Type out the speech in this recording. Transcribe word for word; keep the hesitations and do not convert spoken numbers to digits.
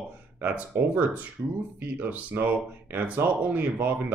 That's over two feet of snow, and it's not only involving the